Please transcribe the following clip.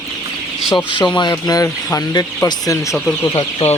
সব সময় আপনার 100% সতর্ক থাকতে হবে।